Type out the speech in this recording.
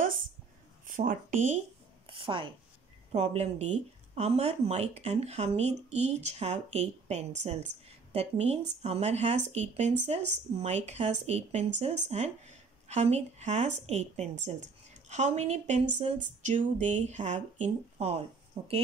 Is 45. Problem D. Amar, Mike and Hamid each have 8 pencils. That means Amar has 8 pencils, Mike has 8 pencils and Hamid has 8 pencils. How many pencils do they have in all? Okay.